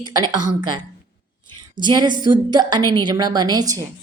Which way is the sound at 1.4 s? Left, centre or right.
Centre.